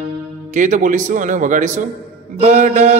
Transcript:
કેવી રીતે બોલીશું અને વગાડીશું? બડા.